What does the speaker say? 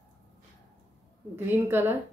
Green colour.